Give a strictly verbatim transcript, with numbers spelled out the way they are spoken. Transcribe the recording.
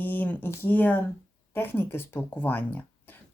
І є техніки спілкування.